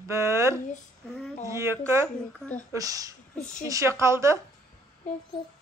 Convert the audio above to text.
Бір, екі, үш. Неше қалды?